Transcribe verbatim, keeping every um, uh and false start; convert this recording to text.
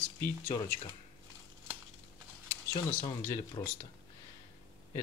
Пятерочка. Все на самом деле просто.